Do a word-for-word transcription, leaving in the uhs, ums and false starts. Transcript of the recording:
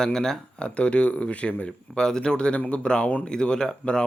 അങ്ങനെ ഒരു വിഷയം വരും. അപ്പോൾ അതിന്റെ കൂടെ തന്നെ നമുക്ക് ബ്രൗൺ, ഇതുപോലെ ബ്രൗൺ.